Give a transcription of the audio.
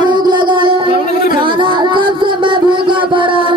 भूख लगा है, खाना कब से मैं भूखा पड़ा।